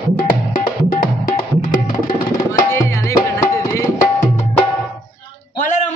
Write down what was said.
இது வந்து என் லைஃப்ல நடந்தது. வளரும்.